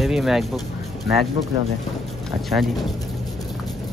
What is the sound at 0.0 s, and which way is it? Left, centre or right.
Speech, centre.